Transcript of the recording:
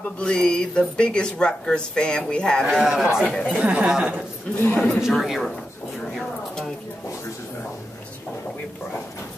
Probably the biggest Rutgers fan we have in the caucus. You're a hero. You're a hero. Thank you. We're proud.